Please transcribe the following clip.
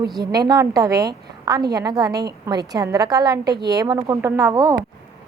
ఎన్నైనా అంటావే అని అనగానే, మరి చంద్రకళ అంటే ఏమనుకుంటున్నావు?